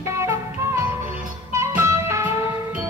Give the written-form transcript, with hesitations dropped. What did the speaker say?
(no speech)